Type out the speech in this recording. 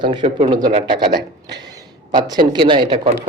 প্রণোদনার টাকা দেয়। পাচ্ছেন কিনা এটা কনফার্ম।